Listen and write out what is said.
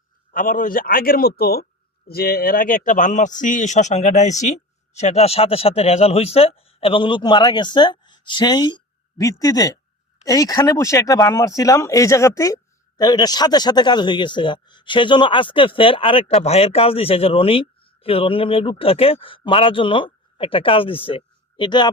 আবার ওই যে আগের মতো, যে এর আগে একটা বান মারছি এই শ্মশানঘাটে আইছি, সেটা সাথে সাথে রেজাল্ট হয়েছে এবং লোক মারা গেছে। সেই ভিত্তিতে এইখানে বসে একটা বান মারছিলাম এই জায়গাতেই, তাই এটার সাথে সাথে কাজ হয়ে গেছে গা। সেজন্য আজকে ফের আরেকটা ভাইয়ের কাজ দিছে, যে রনি রনি নামে লোকটাকে মারার জন্য একটা কাজ দিছে। এটা।